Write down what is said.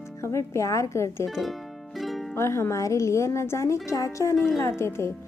हमें प्यार करते थे और हमारे लिए न जाने क्या क्या नहीं लाते थे।